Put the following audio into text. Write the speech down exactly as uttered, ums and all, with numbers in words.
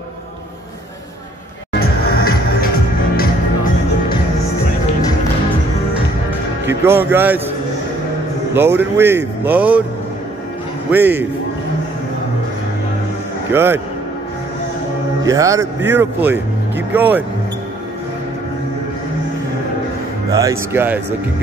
Keep going, guys. Load and weave. Load, weave. Good. You had it beautifully. Keep going. Nice, guys. Looking good.